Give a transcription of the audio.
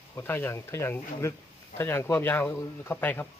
โอ้ถ้าอย่างลึกถ้าอย่างความยาวเข้าไปครับ